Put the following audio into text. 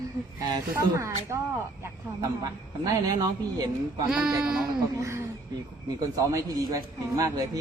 สู้ เป้าหมายก็อยากทำ ๆทำปะทำได้นะน้องพี่เห็นความตั้งใจของน้องแล้วก็มีคนซ้อมให้ที่ดีด้วยเก่งมากเลยพี่.